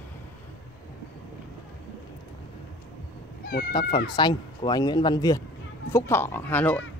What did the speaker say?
Một tác phẩm xanh của anh Nguyễn Văn Việt, Phúc Thọ, Hà Nội.